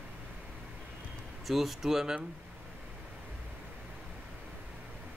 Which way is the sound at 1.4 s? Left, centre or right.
Centre.